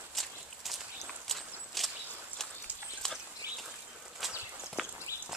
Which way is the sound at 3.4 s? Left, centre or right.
Right.